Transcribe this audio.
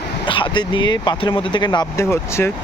হাতে নিয়ে পাথরের মধ্যে থেকে নামতে হচ্ছে।